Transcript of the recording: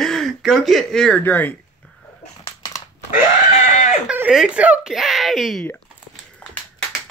Go get here, drink. It's okay.